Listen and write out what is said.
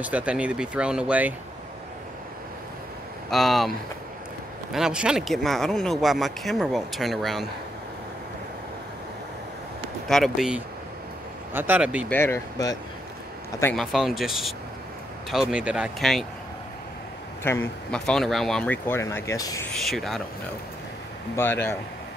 Stuff that need to be thrown away. Man, I was trying to get my, I don't know why my camera won't turn around. I thought it'd be better, but I think my phone just told me that I can't turn my phone around while I'm recording, I guess. Shoot, I don't know. But